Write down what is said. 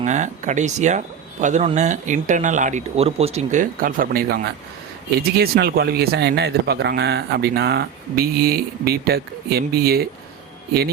கடைசியாக 11 internal audit ஒரு போஸ்டிங்க்கு call for பண்ணியிருக்காங்க. எஜுகேஷ்னல் குவாலிஃபிகேஷன் என்ன எதிர்பார்க்குறாங்க அப்படின்னா BE, BTech, MBA, any.